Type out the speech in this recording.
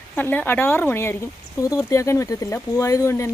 നല്ല അടാറ് പണിയായിരിക്കും. തൂത്ത് വൃത്തിയാക്കാൻ പറ്റത്തില്ല, പൂവായതുകൊണ്ട് തന്നെ.